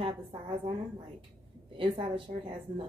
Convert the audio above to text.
Have the size on them. Like the inside of the shirt has nothing.